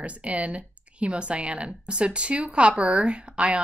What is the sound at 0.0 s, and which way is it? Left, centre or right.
Speech, right.